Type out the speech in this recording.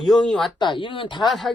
영이 왔다. 이런 건 다.